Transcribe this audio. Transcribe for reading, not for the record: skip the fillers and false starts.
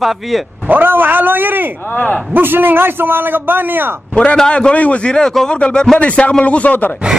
Faafiye. Horaan waxaa loo yidhi bushning hayso waa laga baaniya. Wareedhaaya golihii wasiirada Koonfur Galbeed mad Isaaq ma lagu soo daray?